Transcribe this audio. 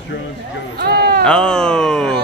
Oh.